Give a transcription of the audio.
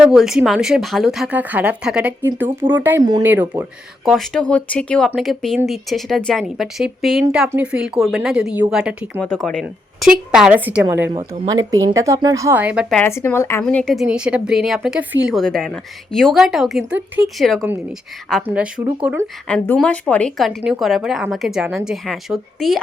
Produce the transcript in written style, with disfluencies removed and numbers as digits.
বলছি, মানুষের ভালো থাকা খারাপ থাকাটা কিন্তু পুরোটাই মনের ওপর। কষ্ট হচ্ছে, কেউ আপনাকে পেন দিচ্ছে সেটা জানি, বাট সেই পেনটা আপনি ফিল করবেন না যদি যোগাটা ঠিক মতো করেন। ঠিক প্যারাসিটামলের মতো, মানে পেনটা তো আপনার হয়, বাট প্যারাসিটামল এমনই একটা জিনিস সেটা ব্রেনে আপনাকে ফিল হতে দেয় না। যোগাটাও কিন্তু ঠিক সেরকম জিনিস। আপনারা শুরু করুন অ্যান্ড 2 মাস পরে কন্টিনিউ করার পরে আমাকে জানান যে হ্যাঁ, সত্যিই।